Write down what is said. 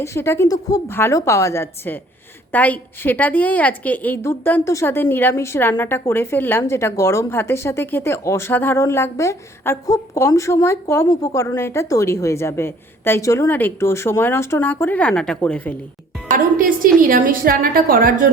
সেটা কিন্তু খুব ভালো পাওয়া যাচ্ছে। তাই সেটা দিয়েই আজকে এই দুর্দান্ত স্বাদের নিরামিষ রান্নাটা করে ফেললাম, যেটা গরম ভাতের সাথে খেতে অসাধারণ লাগবে আর খুব কম সময় কম উপকরণে এটা তৈরি হয়ে যাবে। তাই চলুন আর একটু সময় নষ্ট না করে রান্নাটা করে ফেলি। দারুণ টেস্টি নিরামিষ রান্নাটা করার জন্য।